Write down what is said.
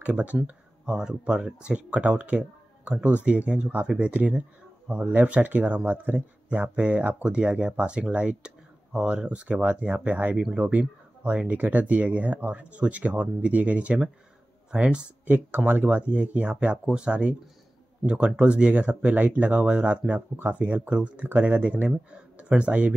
के बटन और ऊपर से कटआउट के कंट्रोल्स दिए गए हैं जो काफ़ी बेहतरीन है। और लेफ्ट साइड की अगर हम बात करें, यहाँ पे आपको दिया गया है पासिंग लाइट और उसके बाद यहाँ पे high beam, low beam और इंडिकेटर दिए गए हैं और स्विच के हॉर्न भी दिए गए नीचे में। फ्रेंड्स, एक कमाल की बात यह है कि यहाँ पे आपको सारे जो कंट्रोल्स दिए गए सब पे लाइट लगा हुआ है और रात में आपको काफ़ी हेल्प करेगा देखने में। तो फ्रेंड्स आइए।